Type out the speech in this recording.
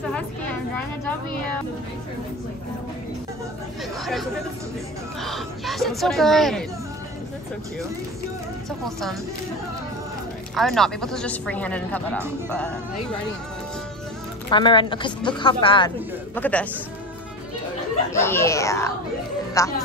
The husky, I'm drawing a W. Oh my god. Guys, look at this. Yes, it's so good. Isn't it so cute? It's so wholesome. I would not be able to just freehand it and cut that out, but. Why are you writing it twice? Why am I writing? Because look how bad. Look at this. Yeah. That's.